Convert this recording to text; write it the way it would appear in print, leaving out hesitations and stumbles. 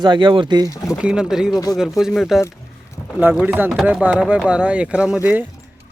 जाग्यावरती. बुकिंगनंतर ही रोपं घरपोच मिळतात. लागवडीचं अंतर आहे 12 बाय 12 एकरामध्ये.